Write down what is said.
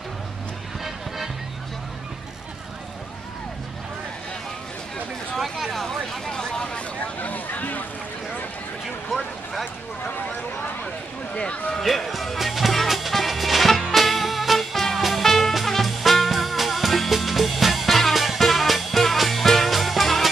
But you recorded the fact you were coming right along. Yes.